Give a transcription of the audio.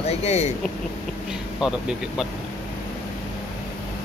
អីគេ ថតរបៀបគេបិទ។